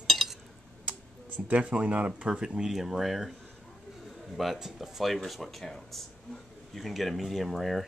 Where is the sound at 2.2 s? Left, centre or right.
Centre.